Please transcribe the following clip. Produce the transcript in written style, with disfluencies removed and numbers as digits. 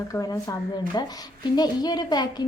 വരാൻ സാധ്യതയുണ്ട്. പിന്നെ ഈ ഒരു പാക്കിന്.